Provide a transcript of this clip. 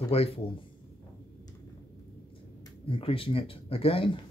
The waveform. Increasing it again.